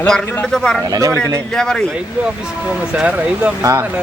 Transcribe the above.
പറഞ്ഞിട്ടുണ്ട്, പറഞ്ഞിട്ടുണ്ട്, ഇല്ല പറയും. ரயில்வே ஆஃபீஸ் போங்க sir, railway office.